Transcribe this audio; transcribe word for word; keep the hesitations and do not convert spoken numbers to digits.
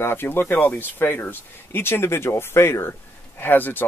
Now, if you look at all these faders, each individual fader has its